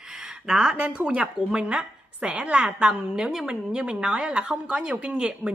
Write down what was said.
Đó, nên thu nhập của mình á sẽ là tầm, nếu như mình nói là không có nhiều kinh nghiệm, mình.